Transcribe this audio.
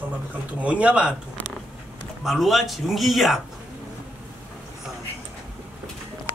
Bakantumonya batu. Baluba chilungi yako.